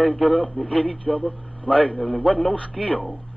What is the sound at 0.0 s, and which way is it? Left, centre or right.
A man's voice, left.